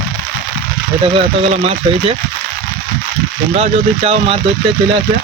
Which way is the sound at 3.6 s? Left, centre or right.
Right.